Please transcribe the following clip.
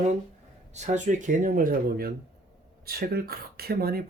사주의 개념을 잡으면 책을 그렇게 많이.